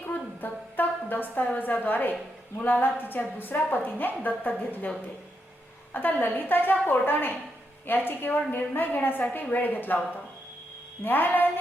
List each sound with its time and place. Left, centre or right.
0.1 s a sound: left
1.5 s a woman's voice: left
5.9 s a woman's voice: left
11.0 s a woman's voice: left